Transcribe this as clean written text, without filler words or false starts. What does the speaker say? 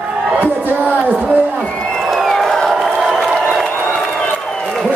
Петя Айс, left.